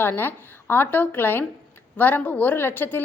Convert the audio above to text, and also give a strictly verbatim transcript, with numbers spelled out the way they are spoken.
Auto claim வரம்பு ஒரு லட்சத்தில்.